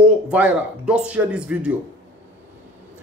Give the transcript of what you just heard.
Viral. Just share this video.